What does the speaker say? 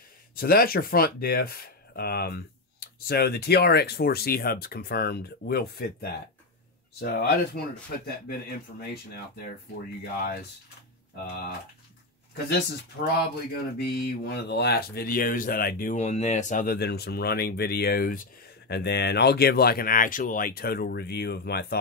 So that's your front diff. So the TRX4C hubs confirmed will fit that. So I just wanted to put that bit of information out there for you guys. Because this is probably going to be one of the last videos that I do on this, other than some running videos. And then I'll give like an actual like total review of my thoughts.